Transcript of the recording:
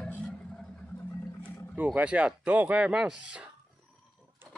Tuh kasih adoh kayak Mas.